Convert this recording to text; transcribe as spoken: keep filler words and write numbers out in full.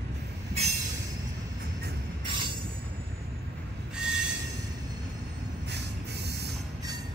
(no speech)